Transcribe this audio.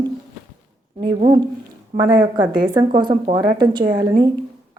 నీవు మన యొక్క దేశం కోసం పోరాటం చేయాలని.